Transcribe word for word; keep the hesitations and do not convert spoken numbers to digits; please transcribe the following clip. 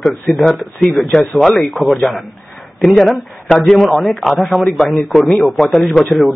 Siddharth C Jaiswal এই খবর জানান। তিনি জানান, রাজ্যে এমন অনেক আধা সামরিক বাহিনীর কর্মী ও পঁয়তাল্লিশ বছরের।